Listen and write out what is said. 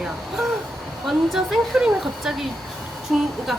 완전 생크림이 갑자기 그러니까.